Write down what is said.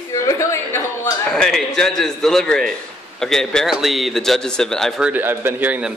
You really know what I All right, judges, deliberate. Okay, apparently the judges have been, I've been hearing them.